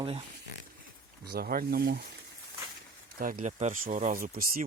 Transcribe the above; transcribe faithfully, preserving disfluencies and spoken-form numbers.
В загальному, так, для першого разу посіву.